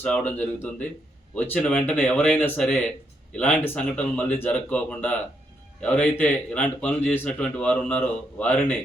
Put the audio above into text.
రావడం జరుగుతుంది. వచ్చిన వెంటనే ఎవరైనా సరే ఇలాంటి సంఘటనలు మళ్ళీ జరగకోకుండా ఎవరైతే ఇలాంటి పనులు చేసినటువంటి వారు ఉన్నారో వారిని.